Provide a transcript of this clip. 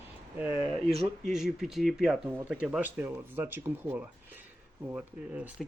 І Юпітері 5. Отаке, бачите, от, з датчиком Холла. От, з